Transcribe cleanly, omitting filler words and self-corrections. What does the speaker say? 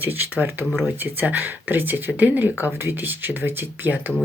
2024 році це 31 рік, а в 2025